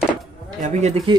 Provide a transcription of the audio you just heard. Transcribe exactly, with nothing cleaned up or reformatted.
अभी ये देखिए।